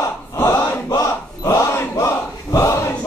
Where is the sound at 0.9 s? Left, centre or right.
Left.